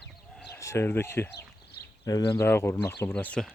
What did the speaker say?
Şehirdeki evden daha korunaklı burası.